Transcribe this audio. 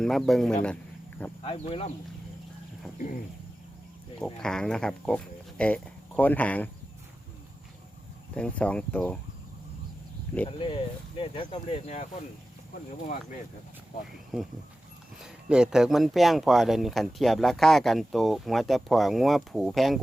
มาเบิ่งเหมือนนั้นครับ ขายบุรีรัมย์ กกหางนะครับ กกเอะโคนหาง ทั้งสองตัว เล็บ เล่เล่เถอะกับเล่เนี่ยคนก็บ่มักเล่เถอะ เลเถิกมันแพงพอเดี๋ยวนี้คันเทียบราคากันโตหัวแต่พองัวผูแพง